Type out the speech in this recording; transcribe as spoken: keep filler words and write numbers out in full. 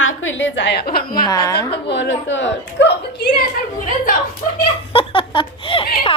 খুলে যায় আমার মাথা যত বড় তোর। কি রে, তোর বুড়ে যাও।